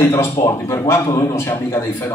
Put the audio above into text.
Dei trasporti, per quanto noi non siamo mica dei fenomeni.